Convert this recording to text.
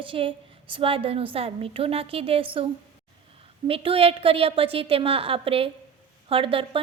છે. સ્વાદ અનુસાર મીઠું નાખી દઈશું. મીઠું એડ કર્યા પછી તેમાં આપણે હળદર પણ.